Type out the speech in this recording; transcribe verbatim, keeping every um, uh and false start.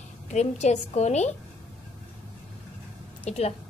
Trim చేసుకొని ఇట్లా.